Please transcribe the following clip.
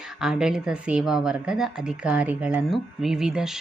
ಆಡಳಿತ ಸೇವಾ ವರ್ಗದ ಅಧಿಕಾರಿಗಳನ್ನು ವಿವಿಧ.